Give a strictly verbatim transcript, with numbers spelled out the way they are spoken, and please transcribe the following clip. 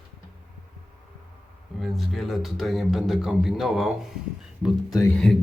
Więc wiele tutaj nie będę kombinował, bo tutaj.